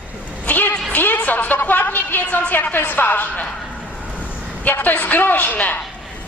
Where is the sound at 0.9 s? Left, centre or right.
Left.